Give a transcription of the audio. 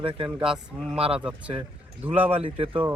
দেখেন গাছ মারা যাচ্ছে, ধুলাবালিতে তো।